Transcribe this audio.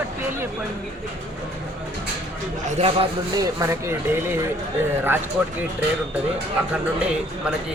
పేరు చెప్పండి. హైదరాబాద్ నుండి మనకి డైలీ రాజ్కోట్కి ట్రైన్ ఉంటుంది. అక్కడ నుండి మనకి.